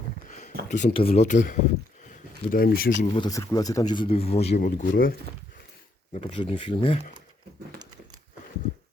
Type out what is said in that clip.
Tu są te wyloty. Wydaje mi się, żeby była ta cyrkulacja tam, gdzie wtedy wywoziłem od góry. Na poprzednim filmie.